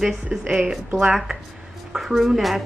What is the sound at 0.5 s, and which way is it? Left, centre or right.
Speech, centre.